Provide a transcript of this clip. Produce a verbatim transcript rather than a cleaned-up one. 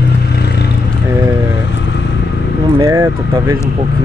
É, um metro, talvez um pouquinho.